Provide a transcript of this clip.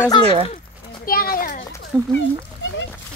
Where's Lyra? Yeah.